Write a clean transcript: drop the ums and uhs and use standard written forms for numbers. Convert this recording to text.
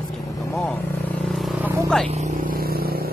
けれども、今回。